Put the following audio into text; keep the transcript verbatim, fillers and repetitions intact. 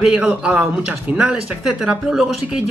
Había llegado a muchas finales, etcétera, pero luego sí que